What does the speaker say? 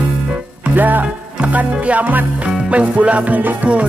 Lah tekan kiamat meng bola-bali.